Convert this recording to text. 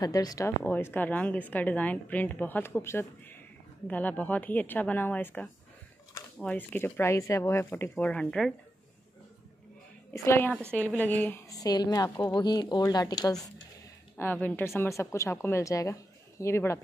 खद्दर stuff और इसका रंग, इसका डिज़ाइन, प्रिंट बहुत खूबसूरत, गला बहुत ही अच्छा बना हुआ है इसका। और इसकी जो प्राइस है वो है 4400। इसके अलावा यहाँ पे सेल भी लगी हुई है। सेल में आपको वही old articles, winter summer सब कुछ आपको मिल जाएगा। ये भी बड़ा।